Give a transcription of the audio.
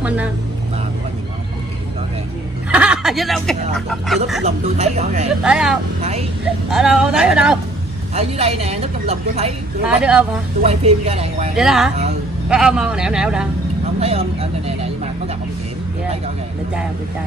Mình nè. Bà có nhìn ông Kiểm rõ ràng. Chứ đâu kìa. Tôi núp trong lùm tôi thấy rõ ràng. Thấy không? Thấy. Ở đâu? Ông thấy ở đâu? Ở dưới đây nè, núp trong lùm tôi thấy. À, đứa ôm hả? Tôi quay phim ra đàng hoàng. Vậy đó hả? Ừ. Có ôm không? Nẹo nẹo nè. Không thấy ôm ở này nè, nhưng mà có gặp ông Kiểm. Yeah. Thấy rõ ràng. Đẹp trai không? Đẹp trai.